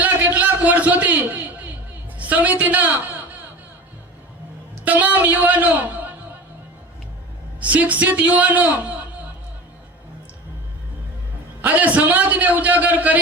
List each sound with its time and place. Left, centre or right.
0.0 s a sound: right
2.1 s a woman's voice: centre
4.9 s a man's voice: centre
7.6 s a man's voice: centre
11.6 s a man's voice: right